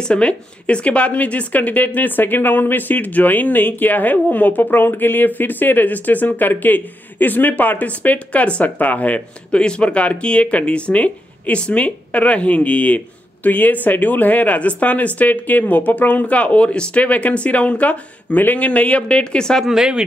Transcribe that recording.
समय। इसके बाद में जिस कैंडिडेट ने सेकंड राउंड में सीट ज्वाइन नहीं किया है वो mop up round के लिए फिर से रजिस्ट्रेशन करके इसमें पार्टिसिपेट कर सकता है। तो इस प्रकार की ये कंडीशनें इसमें रहेंगी। ये तो ये शेड्यूल है राजस्थान स्टेट के mop up round का और stray vacancy round का। मिलेंगे नई अपडेट के साथ नए।